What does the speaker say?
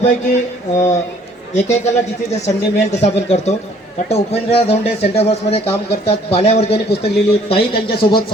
पैकी एकेकाला जिथे जे संधी मिळेल तसं आपण करतो. डॉक्टर उपेंद्र धोंडे सेंट्रल वर्क्समध्ये काम करतात. पाण्यावर त्यांनी पुस्तक लिहिली. ताई त्यांच्यासोबत.